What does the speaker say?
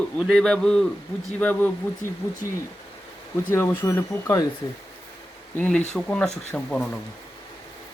উলে বাবু, পুচি বাবু, পুচি পুচি পুচি বাবু, শরীরে পোকা হয়ে গেছে। ইংলিশ উপন্যাসক শ্যাম্পু আনা লাগবো।